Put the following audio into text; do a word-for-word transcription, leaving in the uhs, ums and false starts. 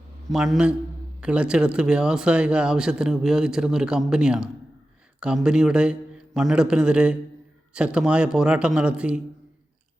മണ്ണ് കിളച്ചെടുത്ത് വ്യാവസായിക ആവശ്യത്തിന് ഉപയോഗിച്ചിരുന്നൊരു കമ്പനിയാണ്. കമ്പനിയുടെ മണ്ണെടുപ്പിനെതിരെ ശക്തമായ പോരാട്ടം നടത്തി.